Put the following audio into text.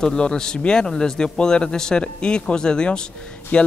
Lo recibieron, les dio poder de ser hijos de Dios y a